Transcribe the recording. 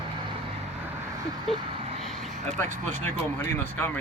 А так сплошняком глина з каменем.